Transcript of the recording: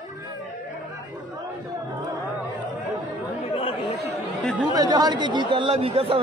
بوبے جان کے کیتے، اللہ دی قسم۔